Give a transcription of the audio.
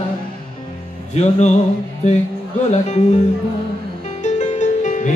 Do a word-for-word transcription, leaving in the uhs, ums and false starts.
Yo no tengo la culpa.